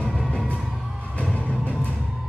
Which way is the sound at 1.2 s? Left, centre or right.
Left.